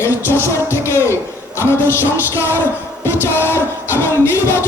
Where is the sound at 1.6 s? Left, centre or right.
Left.